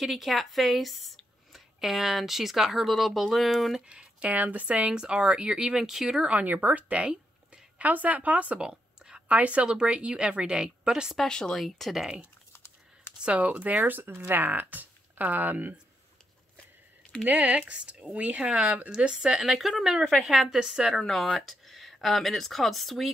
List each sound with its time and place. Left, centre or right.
0.0 s speech: centre
3.8 s speech: centre
6.4 s speech: right
6.9 s a sound: right
7.8 s speech: right
8.6 s a sound: centre
9.3 s speech: right
11.2 s speech: centre
11.5 s speech: centre
12.5 s typing: left
13.2 s speech: right
17.3 s speech: right; by 21.0 s centre
21.4 s speech: centre